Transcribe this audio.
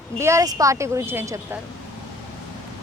BRS party గురించి ఏం చెప్తారు?